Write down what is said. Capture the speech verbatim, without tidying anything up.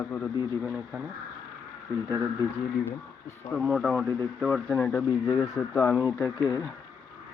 করে দিয়ে দিবেন, এখানে ফিল্টারে ভিজিয়ে দিবেন। তো মোটামুটি দেখতে পাচ্ছেন এটা ভিজে গেছে। তো আমি এটাকে।